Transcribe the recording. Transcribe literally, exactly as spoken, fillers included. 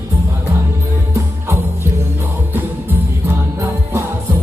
อะไร เอาเชิญน้องขึ้นวิมานรับฟ้าส